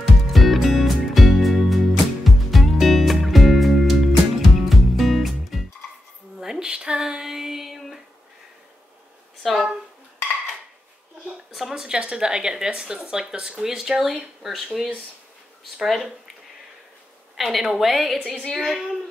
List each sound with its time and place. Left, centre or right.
0.0 s music: centre
6.4 s a sound: centre
9.4 s speech: centre
11.7 s a woman's voice: centre
17.4 s a woman's voice: centre